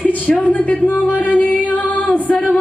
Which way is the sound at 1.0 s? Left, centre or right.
Left.